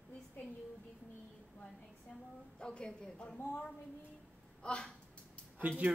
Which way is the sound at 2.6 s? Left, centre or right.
Centre.